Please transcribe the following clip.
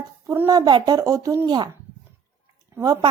पूर्ण बॅटर ओतून घ्या व.